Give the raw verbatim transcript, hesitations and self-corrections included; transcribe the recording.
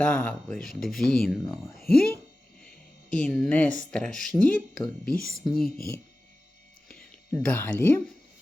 Ставиш дві ноги, і не страшні тобі сніги. Далі.